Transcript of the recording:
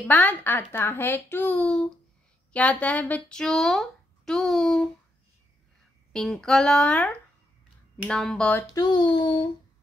बाद आता है 2। क्या आता है बच्चों? 2। Pink colour, number 2।